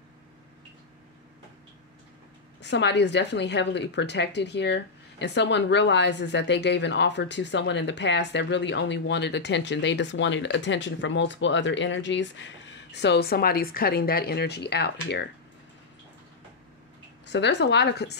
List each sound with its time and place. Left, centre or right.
2.6 s a woman's voice: left
17.3 s a woman's voice: left